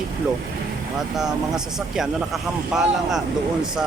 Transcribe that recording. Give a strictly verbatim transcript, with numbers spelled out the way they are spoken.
At uh, mga sasakyan na nakahampala nga doon sa